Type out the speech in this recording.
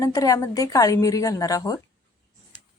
नंतर यामध्ये काळी मिरी घालणार आहोत.